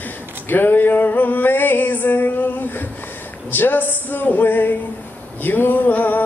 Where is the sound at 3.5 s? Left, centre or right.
Left.